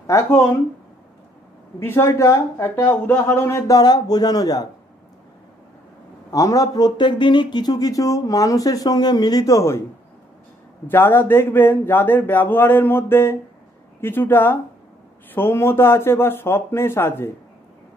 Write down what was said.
এখন বিষয়টা একটা উদাহরণের দ্বারা বোঝানো যাক। আমরা প্রত্যেক দিনই কিছু কিছু মানুষের সঙ্গে মিলিত হই, যারা দেখবেন যাদের ব্যবহারের মধ্যে কিছুটা সৌম্যতা আছে বা সফটনেস আছে।